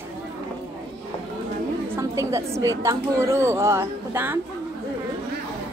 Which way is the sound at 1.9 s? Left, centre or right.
Centre.